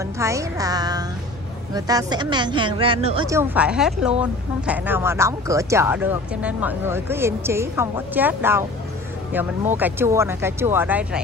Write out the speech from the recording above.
Mình thấy là người ta sẽ mang hàng ra nữa chứ không phải hết luôn, không thể nào mà đóng cửa chợ được, cho nên mọi người cứ yên chí, không có chết đâu. Giờ mình mua cà chua nè, cà chua ở đây rẻ.